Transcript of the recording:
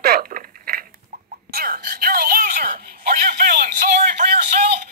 Todo. You're a loser! Are you feeling sorry for yourself?